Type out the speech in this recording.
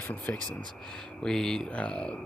Different fixings. We